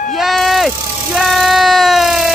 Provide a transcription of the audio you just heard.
イエーイイエーイ。